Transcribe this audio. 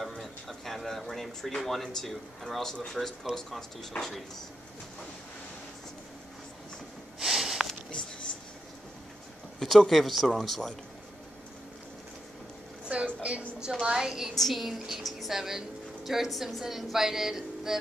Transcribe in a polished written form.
Government of Canada were named Treaty 1 and 2 and were also the first post-constitutional treaties. It's okay if it's the wrong slide. So in July 1887, George Simpson invited the